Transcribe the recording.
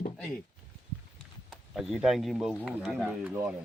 အေး အရေးတိုင်းကြီးမဟုတ်ဘူးဒီမေလောတယ်။